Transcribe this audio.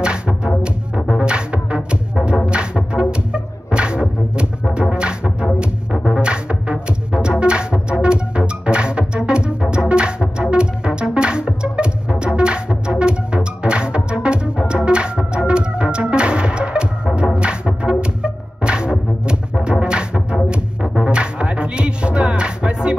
Отлично! Спасибо.